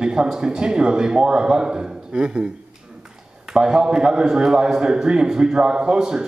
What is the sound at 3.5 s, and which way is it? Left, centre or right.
A man's voice, centre.